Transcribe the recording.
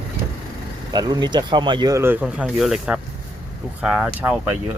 แต่รุ่นนี้จะเข้ามาเยอะเลยค่อนข้างเยอะเลยครับ ลูกค้าเช่าไปเยอะ